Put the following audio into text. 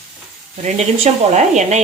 2 நிமிஷம் போல் எண்ணெய்.